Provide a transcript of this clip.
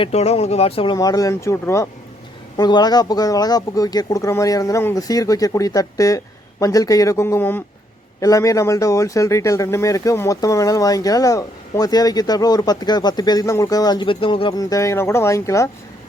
ரேட்டோட உங்களுக்கு வாட்ஸ்அப்பில் மாடல் அனுப்பிச்சி விட்ருவோம். உங்களுக்கு வளகாப்புக்கு வைக்க கொடுக்குற மாதிரியா இருந்ததுன்னா உங்களுக்கு சீருக்கு வைக்கக்கூடிய தட்டு, மஞ்சள் கயிறு, குங்குமம் எல்லாமே நம்மள்ட்ட ஹோல்சேல் ரீட்டைல் ரெண்டுமே இருக்குது. மொத்தமாக வேணாலும் வாங்கிக்கலாம். இல்லை உங்கள் தேவைக்கு ஏற்றாப்புல ஒரு 10 பேருக்கு தான் உங்களுக்கு, 5 பேருக்கு தான் உங்களுக்கு அப்படின்னு தேவைன்னா கூட வாங்கிக்கலாம்.